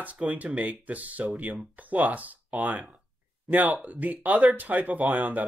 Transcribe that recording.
That's going to make the sodium plus ion. Now, the other type of ion that